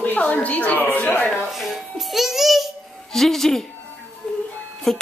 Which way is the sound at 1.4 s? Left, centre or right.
Centre.